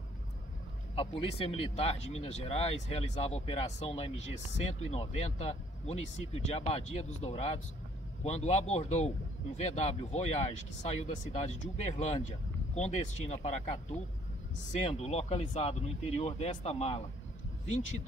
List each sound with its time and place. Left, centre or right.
0.9 s speech: left